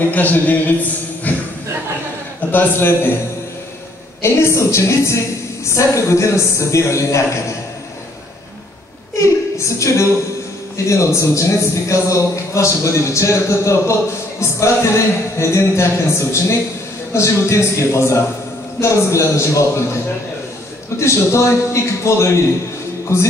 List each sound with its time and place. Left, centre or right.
0.0 s speech: left
1.3 s a sound: left
2.5 s a man's voice: left
4.2 s a man's voice: left
9.2 s a sound: left
10.9 s a man's voice: left
21.0 s a man's voice: left